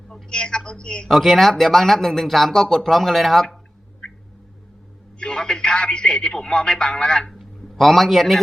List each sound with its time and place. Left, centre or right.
0.1 s speech: centre
1.0 s speech: centre
5.2 s speech: centre
7.3 s a sound: centre